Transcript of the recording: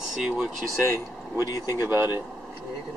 See what you say. What do you think about it? You can.